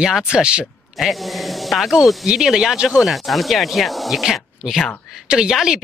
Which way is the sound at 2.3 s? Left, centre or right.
Centre.